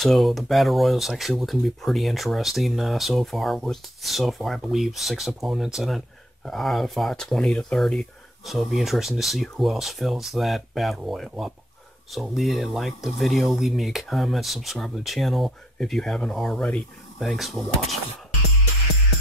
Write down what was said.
So the Battle Royal is actually looking to be pretty interesting so far, with so far I believe 6 opponents in it, out of 20 to 30. So it'll be interesting to see who else fills that Battle Royal up. So like the video, leave me a comment, subscribe to the channel if you haven't already. Thanks for watching.